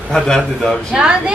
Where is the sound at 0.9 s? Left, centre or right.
Centre.